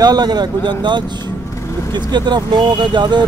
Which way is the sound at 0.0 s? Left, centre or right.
Right.